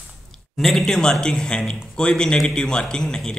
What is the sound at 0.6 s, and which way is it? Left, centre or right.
A man's voice, centre.